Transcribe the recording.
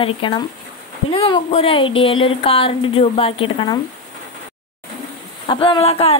വരയ്ക്കണം. പിന്നെ നമുക്കൊരു ഐഡിയയിൽ ഒരു കാറിന്റെ രൂപമാക്കിയെടുക്കണം. അപ്പോൾ നമ്മൾ ആ കാർ.